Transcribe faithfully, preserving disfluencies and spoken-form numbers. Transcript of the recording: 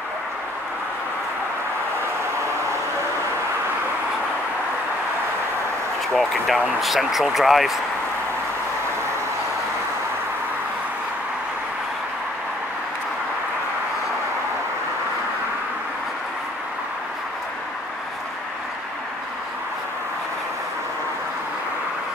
Just walking down Central Drive.